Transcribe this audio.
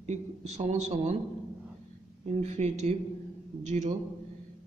সমান সমান ইনফিনিটিভ 0।